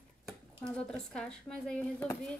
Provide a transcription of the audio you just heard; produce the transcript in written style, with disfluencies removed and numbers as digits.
Com as outras caixas, mas aí eu resolvi.